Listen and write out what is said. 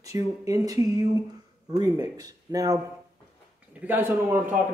to Into You Remix. Now, if you guys don't know what I'm talking